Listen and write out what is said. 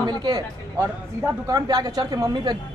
मिलके और सीधा दुकान पे आके चढ़ के मम्मी पे।